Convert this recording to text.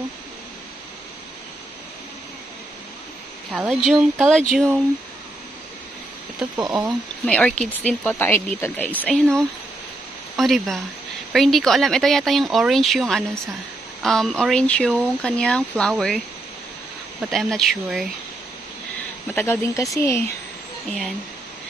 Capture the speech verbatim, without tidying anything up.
Caladium, caladium. Ito po, oh. May orchids din po tayo dito, guys. Ayan, oh. Oh, diba? Pero hindi ko alam. Ito yata yung orange yung ano sa... Um, orange yung kanyang flower. But I'm not sure. Matagal din kasi eh. Ayan.